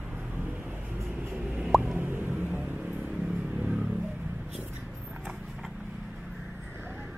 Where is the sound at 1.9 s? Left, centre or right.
Right.